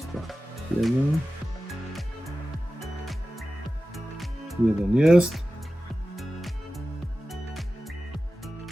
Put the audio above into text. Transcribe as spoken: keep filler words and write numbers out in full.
Tak, jeden. Jeden jest.